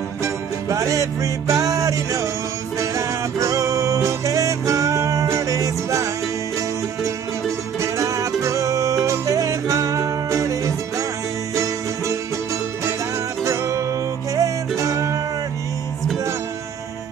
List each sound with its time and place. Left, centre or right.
0.2 s music: right
7.8 s music: right
13.4 s music: right